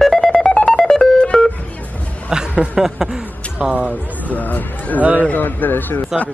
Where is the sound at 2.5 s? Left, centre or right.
Right.